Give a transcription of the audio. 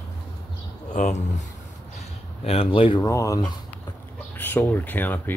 And later on, a solar canopy.